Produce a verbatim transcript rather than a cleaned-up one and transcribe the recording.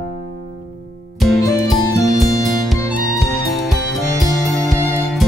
(no speech)